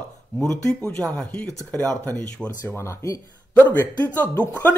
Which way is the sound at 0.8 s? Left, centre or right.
Centre.